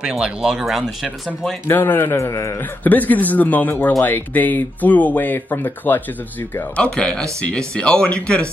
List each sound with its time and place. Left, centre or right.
0.0 s speech: centre
1.7 s speech: left
2.1 s a man's voice: left
2.8 s a man's voice: left
6.8 s speech: centre